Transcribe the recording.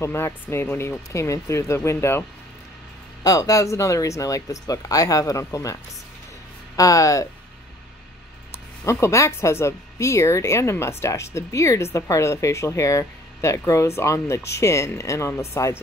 Max made when he came in through the window. Oh, that was another reason I like this book. I have an Uncle Max. Uncle Max has a beard and a mustache. The beard is the part of the facial hair that grows on the chin and on the sides.